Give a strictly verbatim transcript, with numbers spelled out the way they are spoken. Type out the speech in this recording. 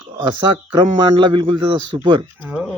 असा क्रम मांडला बिलकुल त्याचा सुपर. हो.